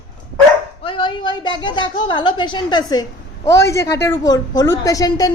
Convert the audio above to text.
ওই ওই ওই ব্যাগে দেখো ভালো পেশেন্ট আছে, ওই যে খাটের উপর হলুদ পেশেন্টের।